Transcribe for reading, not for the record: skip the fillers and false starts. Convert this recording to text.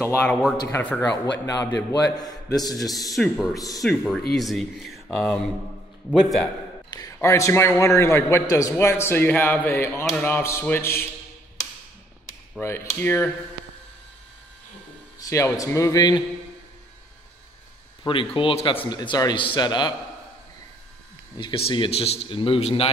A lot of work to kind of figure out what knob did what. This is just super, super easy with that. All right, so you might be wondering like what does what? So you have a on and off switch right here. See how it's moving? Pretty cool. It's got some, it's already set up. You can see it moves nice.